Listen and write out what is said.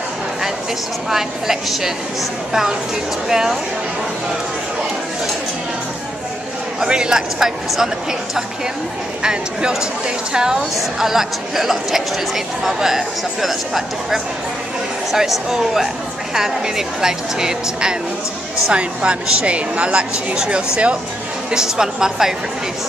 And this is my collection, Bounded Bell. I really like to focus on the pink tucking and quilting details. I like to put a lot of textures into my work, so I feel that's quite different. So it's all hand manipulated and sewn by machine. I like to use real silk. This is one of my favourite pieces.